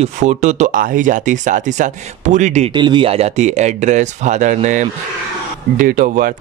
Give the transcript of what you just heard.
Photo तो आ ही जाती, साथ ही साथ पूरी डिटेल भी आ जाती है, address, father name, date of birth।